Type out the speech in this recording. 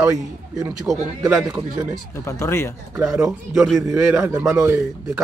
Y era un chico con grandes condiciones. De Pantorrilla. Claro, Jordi Rivera, el hermano de